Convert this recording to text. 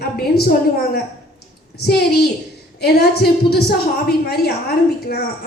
அப்படின்னு சொல்லுவாங்க. சரி, ஏதாச்சும் புதுசாக ஹாபி மாதிரி ஆரம்பிக்கலாம்.